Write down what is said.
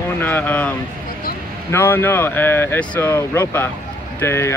Una, no, eso ropa de.